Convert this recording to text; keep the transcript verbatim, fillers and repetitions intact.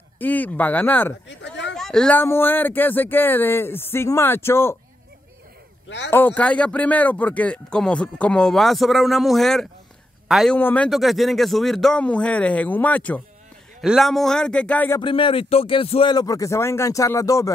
Y va a ganar. La mujer que se quede sin macho o caiga primero, porque como, como va a sobrar una mujer, hay un momento que tienen que subir dos mujeres en un macho. La mujer que caiga primero y toque el suelo, porque se va a enganchar las dos, ¿verdad?